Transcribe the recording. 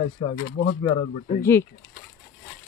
इसका आ गया, बहुत प्यारा दुपट्टा। जी।